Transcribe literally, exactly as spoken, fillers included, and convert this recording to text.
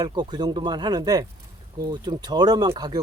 거 그 정도만 하는데 그 좀 저렴한 가격.